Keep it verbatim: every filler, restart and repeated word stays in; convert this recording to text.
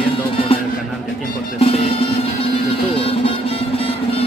Viendo por el canal de Tiempo T C YouTube.